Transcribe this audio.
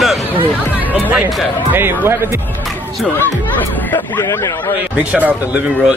I'm like that. Hey, what happened to Sure, hey. Yeah, that man. Big shout out to Living World.